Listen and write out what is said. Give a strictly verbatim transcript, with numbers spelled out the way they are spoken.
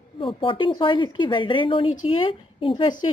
Potting soil इसकी well drained होनी चाहिए। इन्फेस्टेशन।